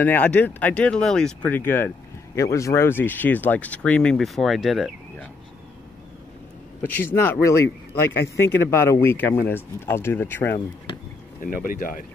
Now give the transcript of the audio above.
I did Lily's pretty good. It was Rosie. She's like screaming before I did it. Yeah. But she's not really, like, I think in about a week I'll do the trim. And nobody died.